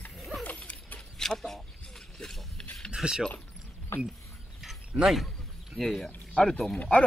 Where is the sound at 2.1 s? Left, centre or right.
Centre.